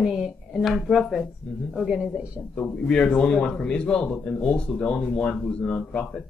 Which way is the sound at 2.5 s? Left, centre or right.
Centre.